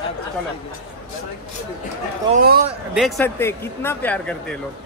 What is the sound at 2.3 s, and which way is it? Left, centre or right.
Speech, right.